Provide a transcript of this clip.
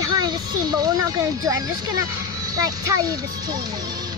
Behind the scene, but we're not gonna do it. I'm just gonna like tell you the story.